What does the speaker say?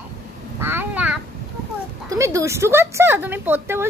তুমি দুষ্টু করছো? তুমি পড়তে বসে।